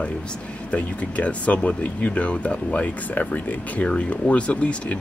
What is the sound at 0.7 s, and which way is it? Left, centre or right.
Speech, left.